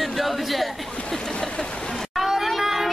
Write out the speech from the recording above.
Dobře. Ahoj.